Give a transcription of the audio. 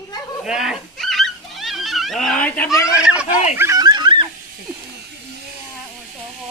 เฮ้ย จับเด็กไว้เฮ้ย